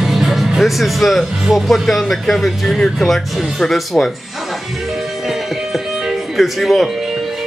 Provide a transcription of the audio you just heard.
This is the, we'll put down the Kevin Jr. collection for this one. Because he won't.